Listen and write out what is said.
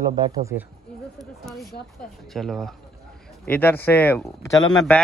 चलो बैठो फिर। इधर से तो सारी गप है। चलो इधर से चलो मैं बैठ।